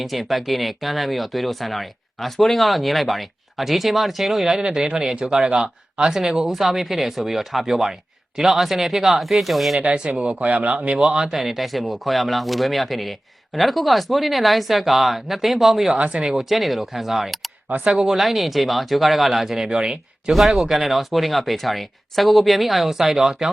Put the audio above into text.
ကျင်ပက်ကင်းနဲ့ကမ်းလှမ်းပြီးတော့သွေးတိုးစမ်းထားတယ်။စပိုတင်ကတော့ညင်းလိုက်ပါတယ်။ဒီအချိန်မှာတစ်ချိန်လုံး United နဲ့သတင်းထွက်နေတဲ့ဂျိုကာရက်ကအာဆင်နယ်ကိုဦးစားပေးဖြစ်တယ်ဆိုပြီးတော့ထားပြောပါတယ်။ဒီတော့အာဆင်နယ်ဖြစ်ကအတွေ့အကြုံရင်းနဲ့တိုက်စစ်မှုကိုခေါ်ရမလားအမြင်ဘောအားတန်နဲ့တိုက်စစ်မှုကိုခေါ်ရမလားဝေခွဲမရဖြစ်နေတယ်။နောက်တစ်ခုက Sporting နဲ့ Leipzig ကနှစ်သင်းပေါင်းပြီးတော့အာဆင်နယ်ကိုကြက်နေတယ်လို့ခံစားရတယ်။ဆက်ကိုကိုလိုက်နေအချိန်မှာဂျိုကာရက်ကလာခြင်းနဲ့ပြောတယ်။ဂျိုကာရက်ကိုကမ်းလှမ်းတော့ Sporting ကပယ်ချတယ်။ဆက်ကိုကိုပြန်ပြီးအာရုံစိုက်တော့ပြောင်း